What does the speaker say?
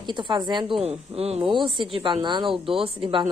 Aqui tô fazendo um mousse de banana ou doce de banana.